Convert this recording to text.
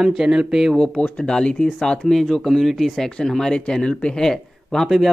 Channel पे वो post डाली थी, साथ में जो कम्युनिटी सेक्शन हमारे चैनल पे है वहाँ पे भी।